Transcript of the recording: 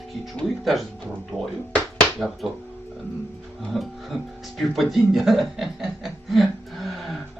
Такий чоловік теж з бородою, як то співпадіння.